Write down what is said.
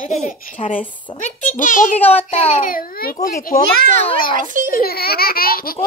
2. 잘했어. 물고기가 왔다. 물고기 구워 먹자. 물고기.